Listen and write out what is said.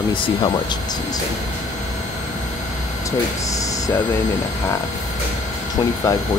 Let me see how much it's using. Takes 7.5, 25 horsepower.